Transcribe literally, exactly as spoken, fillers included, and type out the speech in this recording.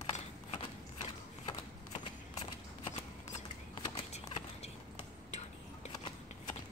Ten, eleven, twelve, thirteen, fourteen, seventeen, eighteen, nineteen, twenty, twenty-one, twenty-two.